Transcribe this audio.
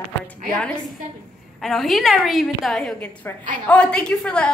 Far, to be honest. 37. I know, he never even thought he'll get this far. I know. Oh, thank you for